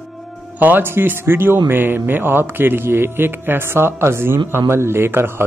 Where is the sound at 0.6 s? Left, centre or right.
Right.